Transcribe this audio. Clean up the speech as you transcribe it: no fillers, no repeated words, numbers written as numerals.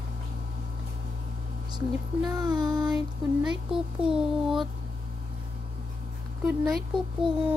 Sleep night. Good night, Puput. Good night, Puput.